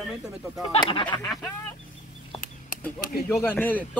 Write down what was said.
Me tocaba a mí. Porque yo gané de todo.